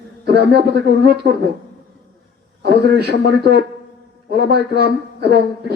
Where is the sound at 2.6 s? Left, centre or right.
Right.